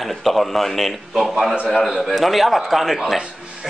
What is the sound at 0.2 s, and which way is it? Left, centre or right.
A man's voice, centre.